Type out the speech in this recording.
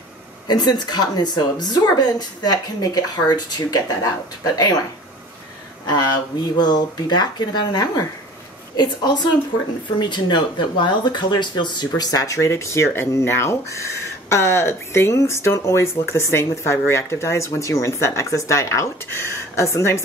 And since cotton is so absorbent, that can make it hard to get that out. But anyway, we will be back in about an hour. It's also important for me to note that while the colors feel super saturated here and now, things don't always look the same with fiber reactive dyes once you rinse that excess dye out. Sometimes